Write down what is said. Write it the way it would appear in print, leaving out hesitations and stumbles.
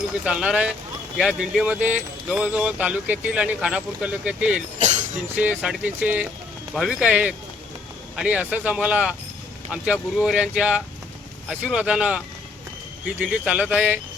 चालणार आहे. या दिंडीमध्ये जवळजवळ तालुक्यातील आणि खानापूर तालुक्यातील 300-350 भाविक आहेत आणि असंच आम्हाला आमच्या गुरुवर्यांच्या आशीर्वादानं ही दिंडी चालत आहे.